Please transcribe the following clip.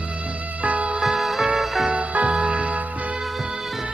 (no speech)